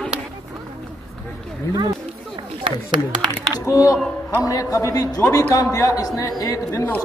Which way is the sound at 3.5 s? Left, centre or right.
Left.